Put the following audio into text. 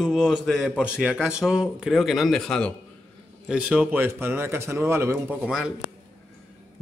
Tubos de por si acaso creo que no han dejado. Eso pues para una casa nueva lo veo un poco mal.